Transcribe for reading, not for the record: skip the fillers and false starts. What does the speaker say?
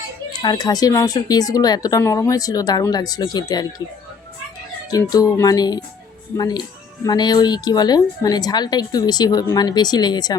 আর খাসির মাংসের পিসগুলো এতটা নরম হয়েছিল, দারুণ লাগছিলো খেতে আর কি। কিন্তু মানে মানে মানে ওই কী বলে, মানে ঝালটা একটু বেশি মানে বেশি লেগেছে।